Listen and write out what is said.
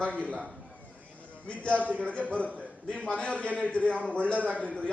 ಬರಂಗಿಲ್ಲ, ವಿದ್ಯಾರ್ಥಿಗಳಿಗೆ ಬರುತ್ತೆ. ನೀವು ಮನೆಯವ್ರಿಗೆ ಏನ್ ಹೇಳ್ತೀರಿ? ಅವನು ಒಳ್ಳೇದಾಗ್ಲಿ ಅಂತಾರೆ.